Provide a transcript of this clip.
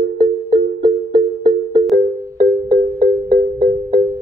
(no speech)